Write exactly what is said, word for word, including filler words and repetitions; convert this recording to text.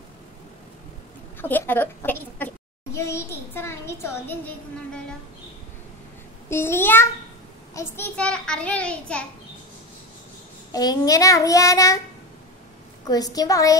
Okay, okay, okay. അയ്യോ, ഈ teacher ആണെങ്കിൽ ചോദ്യം ചോദിക്കുന്നുണ്ടല്ലോ. ലിയ. എസ് ടീച്ചർ, അറിയോ ടീച്ചർ? എങ്ങനെ അറിയാനാ? ക്വസ്റ്റ്യൻ പറയ.